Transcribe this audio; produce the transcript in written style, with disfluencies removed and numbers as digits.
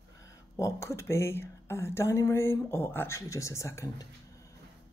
What could be a dining room or actually just a second.